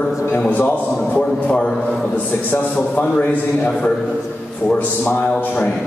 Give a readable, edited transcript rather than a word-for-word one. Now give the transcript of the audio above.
And was also an important part of the successful fundraising effort for Smile Train.